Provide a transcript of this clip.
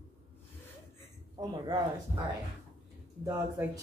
Oh my gosh. All right. Dogs like.